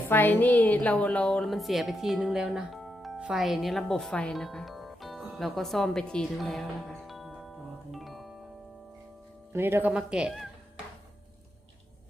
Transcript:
ไฟนี่เรามันเสียไปทีนึงแล้วนะ ไฟเนี่ยระบบไฟนะคะ เราก็ซ่อมไปทีนึงแล้วนะคะ อันนี้เราก็มาแกะ